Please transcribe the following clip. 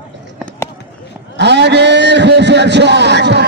आगे खूबसूरत शॉट।